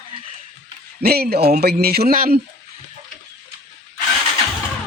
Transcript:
Ni, oh, pa ignition nan.